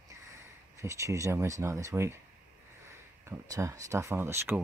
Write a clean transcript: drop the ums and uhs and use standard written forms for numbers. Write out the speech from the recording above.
Fish Tuesday and Wednesday night this week. Got stuff on at the school.